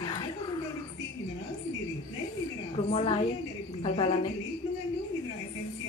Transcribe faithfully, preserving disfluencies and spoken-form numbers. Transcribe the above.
Dapat memproduksi mineral sendiri. Le Minerale Belum mulai bal-balane. Mengandung mineral esensial.